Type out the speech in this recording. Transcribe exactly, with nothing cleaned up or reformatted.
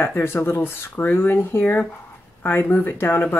There's a little screw in here. I move it down above.